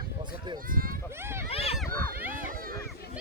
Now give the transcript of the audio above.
Вас 11.